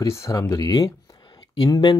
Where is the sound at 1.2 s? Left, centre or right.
Left.